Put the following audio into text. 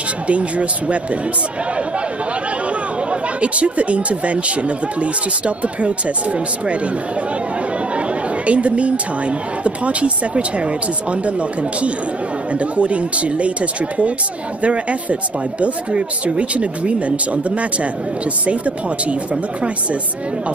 Dangerous weapons. It took the intervention of the police to stop the protest from spreading. In the meantime, the party secretariat is under lock and key, and according to latest reports, there are efforts by both groups to reach an agreement on the matter to save the party from the crisis of